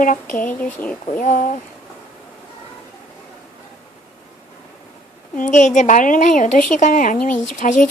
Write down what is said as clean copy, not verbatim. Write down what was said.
이렇게 해주시고요. 이게 이제 마르면 8시간은 아니면 24시간.